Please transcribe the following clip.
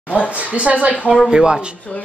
What? This has like horrible. Here, watch. So